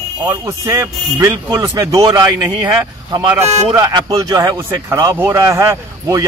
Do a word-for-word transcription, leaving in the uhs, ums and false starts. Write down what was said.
और उससे बिल्कुल उसमें दो राय नहीं है, हमारा पूरा एप्पल जो है उससे खराब हो रहा है। वो।